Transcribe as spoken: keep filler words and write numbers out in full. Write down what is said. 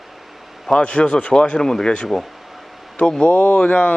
봐주셔서 좋아하시는 분도 계시고, 또 뭐 그냥.